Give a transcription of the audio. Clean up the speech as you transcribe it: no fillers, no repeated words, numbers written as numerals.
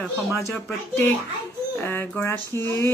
সমাজৰ প্ৰত্যেক গৰাকীয়ে।